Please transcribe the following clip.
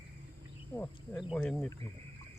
โอ้ยบ่เห็นมิดถึง